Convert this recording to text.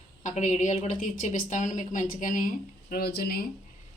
అక్కడ వీడియోలు కూడా తీసి చూపిస్తామండి మీకు మంచిగానే రోజుని.